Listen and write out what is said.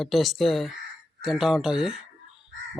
కట్టేస్తే తింటూ ఉంటాయి.